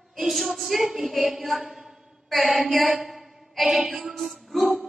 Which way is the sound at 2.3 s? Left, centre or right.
Centre.